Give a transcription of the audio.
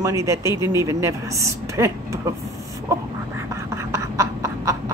Money that they didn't even never spent before.